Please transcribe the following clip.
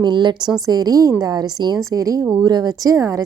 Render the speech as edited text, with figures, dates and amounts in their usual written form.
மில்லட்ஸும் சரி, இந்த அரிசியும் சரி ஊற வச்சு.